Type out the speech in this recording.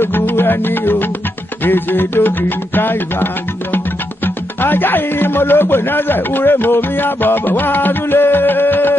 Egun ẹni o, èsè dókì ká ìbá yọ. Ajá yìí mo ló gbò náà sẹ̀ wúrẹ́ mo mi àbọ̀ bọ̀ wá súlé.